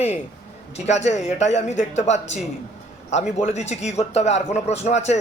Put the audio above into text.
ঠিক আছে, এটাই আমি দেখতে পাচ্ছি। আমি বলে দিচ্ছি কী করতে হবে। আর কোনো প্রশ্ন আছে?